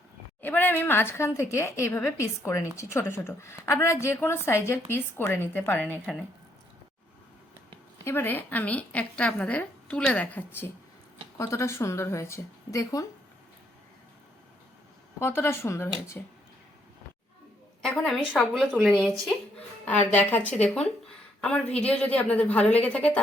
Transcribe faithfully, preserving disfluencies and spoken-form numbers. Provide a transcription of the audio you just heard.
এবারে আমি মাঝখান থেকে এইভাবে পিস করে নিচ্ছি ছোট ছোট। আপনারা যে কোনো সাইজের পিস করে নিতে পারেন এখানে। এবারে আমি একটা আপনাদের তুলে দেখাচ্ছি কতটা সুন্দর হয়েছে। দেখুন কতটা সুন্দর হয়েছে। এখন আমি সবগুলো তুলে নিয়েছি আর দেখাচ্ছি। দেখুন, আমার ভিডিও যদি আপনাদের ভালো লেগে থাকে।